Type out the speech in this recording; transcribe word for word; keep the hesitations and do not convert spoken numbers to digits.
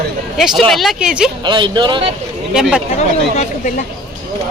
ಎಷ್ಟು ಬೆಲ್ಲ ಕೆಜಿ? ಎಂಬತ್ತು. ಬೆಲ್ಲ.